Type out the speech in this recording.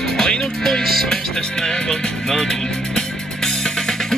Ainult poissmeestest näevad nad und.